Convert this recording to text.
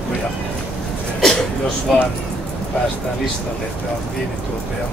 Jos vaan päästään listalle, että on viinituottaja.